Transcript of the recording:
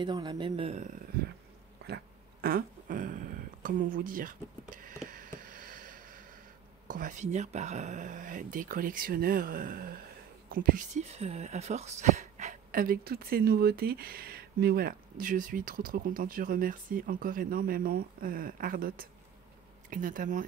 Dans la même... voilà, hein, comment vous dire, qu'on va finir par des collectionneurs compulsifs à force, avec toutes ces nouveautés. Mais voilà, je suis trop trop contente. Je remercie encore énormément Ardot, et notamment